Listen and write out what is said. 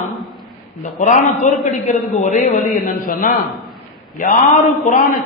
இந்த குரானை தோற்கடிக்கிறதுக்கு ஒரே வழி என்னன்னு சொன்னா, யாரும் குரானை